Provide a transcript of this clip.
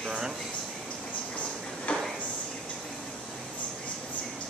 Burn.